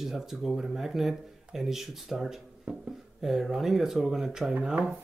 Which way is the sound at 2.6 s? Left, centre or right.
Centre.